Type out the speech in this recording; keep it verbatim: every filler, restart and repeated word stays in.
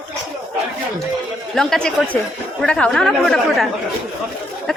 লঙ্কা check করছে। পুরোটা খাও। না না, পুরোটা পুরোটা।